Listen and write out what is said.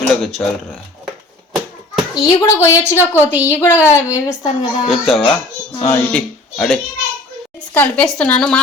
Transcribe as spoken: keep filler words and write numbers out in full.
చాలురా. ఇవి కూడా కొయ్యొచ్చుగా కోతి, ఇవి కూడా వేస్తాను కదా. చెప్తావా? ఇటీ అడే. కలిపేస్తున్నాను. మా.